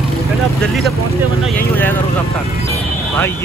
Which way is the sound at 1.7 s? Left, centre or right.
Centre.